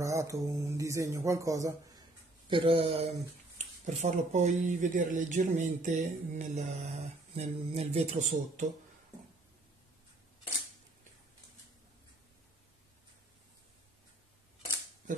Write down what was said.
Un disegno, qualcosa, per farlo poi vedere leggermente nel vetro sotto. Per